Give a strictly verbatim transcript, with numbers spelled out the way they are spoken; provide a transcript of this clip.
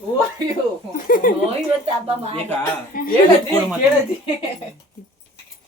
Who are you? ಇವತ್ತು ಹಬ್ಬ ಮಾಡಿ. ಬೇಕಾ? ಹೇಳಜ್ಜಿ, ಕೇಳಜ್ಜಿ.